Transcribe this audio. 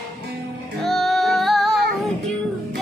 Oh, juga.